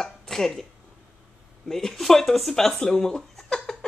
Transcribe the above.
Très bien. Mais il faut être au super slow-mo.